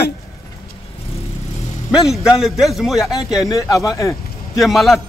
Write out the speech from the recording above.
Même dans les deux jumeaux, il y a un qui est né avant un, qui est malade.